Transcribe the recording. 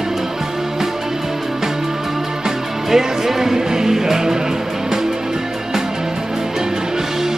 Es mentira.